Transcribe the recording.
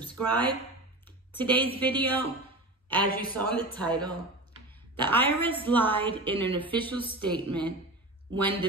Subscribe. Today's video, as you saw in the title, the IRS lied in an official statement when